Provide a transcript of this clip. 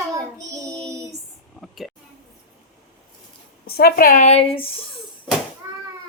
Please. Okay, surprise.